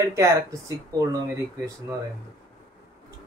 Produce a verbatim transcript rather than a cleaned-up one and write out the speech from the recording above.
Characteristic polynomial equation എന്ന് പറയുന്നത്.